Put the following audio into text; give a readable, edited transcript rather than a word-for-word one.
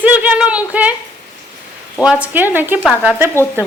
কেন মুখে? ও আজকে নাকি পাকাতে পড়তে।